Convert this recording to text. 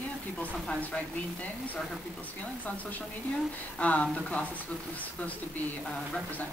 People sometimes write mean things or hurt people's feelings on social media. The Colossus was supposed to be represent.